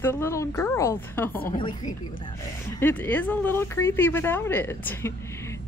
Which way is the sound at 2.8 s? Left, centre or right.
Centre.